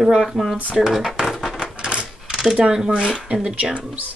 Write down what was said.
The rock monster, the dynamite, and the gems.